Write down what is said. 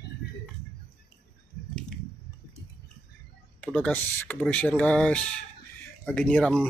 Petugas kebersihan guys lagi nyiram.